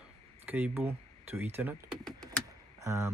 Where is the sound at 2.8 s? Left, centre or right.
Centre.